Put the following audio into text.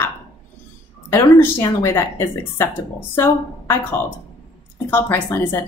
I don't understand the way that is acceptable. So I called Priceline. I said,